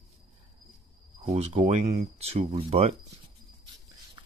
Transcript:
who's going to rebut.